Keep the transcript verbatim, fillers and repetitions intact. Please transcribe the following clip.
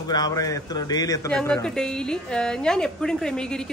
Average എത്ര daily എത്ര? ഞങ്ങൾക്ക് ഡെയിലി ഞാൻ എപ്പോഴും ക്രമീകരിക്കുന്ന.